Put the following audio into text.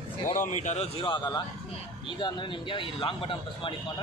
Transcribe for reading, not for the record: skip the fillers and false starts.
ಓಡೋಮೀಟರು zero ಆಗಲ್ಲ. ಇದು ಅಂದರೆ ನಿಮಗೆ ಈ long button press ಮಾಡಿಟ್ಕೊಂಡ್ರೆ.